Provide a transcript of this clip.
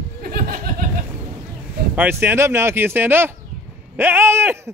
All right, stand up now. Can you stand up? Yeah, oh, there.